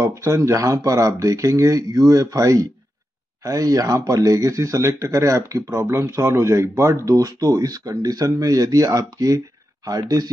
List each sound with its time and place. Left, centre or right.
0.0 s speech: right